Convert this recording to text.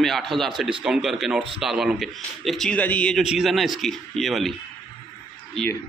में 8,000 से डिस्काउंट करके नॉर्थ स्टार वालों के। एक चीज़ है जी, ये जो चीज़ है ना इसकी, ये वाली, ये।